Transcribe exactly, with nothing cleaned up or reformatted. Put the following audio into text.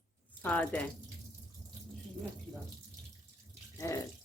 Sade. Süzme pilav. Evet.